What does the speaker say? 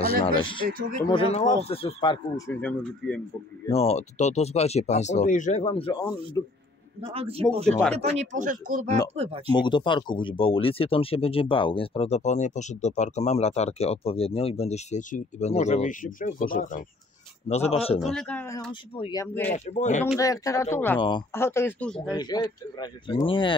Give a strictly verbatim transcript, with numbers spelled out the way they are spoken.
Znaleźć. Ale weź, człowieku, To może na ławce sobie w parku usiądziemy, wypijemy po piwie. No, to, to słuchajcie A państwo. podejrzewam, że on do, No a gdzie poszedł? Mógł do parku. Chyba nie poszedł, kurwa, No, pływać. Mógł do parku pójść, bo ulicy to on się będzie bał, więc prawdopodobnie poszedł do parku. Mam latarkę odpowiednią i będę świecił i będę go, Możemy iść się przejść, go szukał. No A, zobaczymy. A kolega, on się boi. Ja mówię, No, ja się boję. wygląda jak tarantula. No. A to jest duży. Ugryzie, w razie czego. Nie.